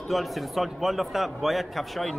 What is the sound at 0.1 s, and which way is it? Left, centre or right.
A man's voice, centre.